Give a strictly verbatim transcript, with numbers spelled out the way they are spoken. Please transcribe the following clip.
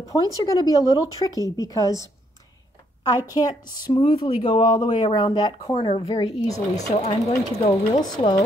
The points are gonna be a little tricky because I can't smoothly go all the way around that corner very easily, so I'm going to go real slow.